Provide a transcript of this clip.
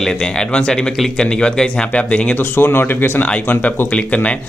लेते हैं। Advance setting में क्लिक करने के बाद गाइस यहाँ पे आप देखेंगे तो show notification icon पे आपको क्लिक करना है।